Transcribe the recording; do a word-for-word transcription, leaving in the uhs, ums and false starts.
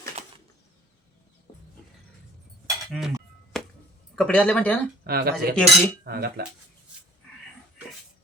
हम्म. कपडे घातले म्हणते ना? हा, घातले. माझे टेपी. हा, घातला.